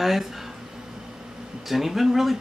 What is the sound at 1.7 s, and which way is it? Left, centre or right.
Speech, centre.